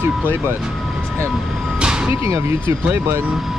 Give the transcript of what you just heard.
YouTube play button. It's him. Speaking of YouTube play button,